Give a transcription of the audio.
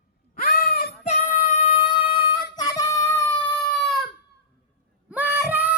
आस्ते कदम.